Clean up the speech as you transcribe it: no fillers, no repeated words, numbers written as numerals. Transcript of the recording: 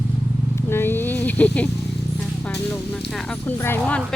นี่ ควานลงนะคะ เอาคุณไรมอน